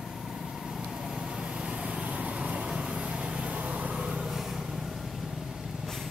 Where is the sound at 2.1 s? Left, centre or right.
Right.